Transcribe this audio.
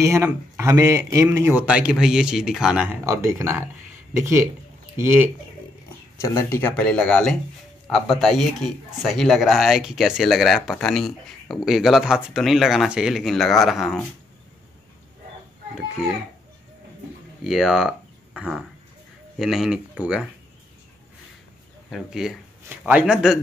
ये है ना, हमें एम नहीं होता है कि भाई ये चीज़ दिखाना है और देखना है। देखिए ये चंदन टीका पहले लगा लें। आप बताइए कि सही लग रहा है कि कैसे लग रहा है, पता नहीं। ये गलत हाथ से तो नहीं लगाना चाहिए, लेकिन लगा रहा हूँ। देखिए ये, हाँ ये नहीं निकलूगा। रुकिए, आज ना।